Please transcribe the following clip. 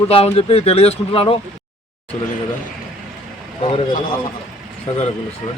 చెప్పి తెలియజేసుకుంటున్నాను. కదా సగర కులస్తులు.